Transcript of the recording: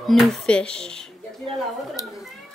New fish.